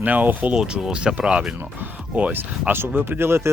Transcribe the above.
Не охолоджувався правильно. Ось. А щоб приділити